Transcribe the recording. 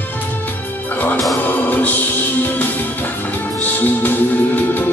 悲しくす。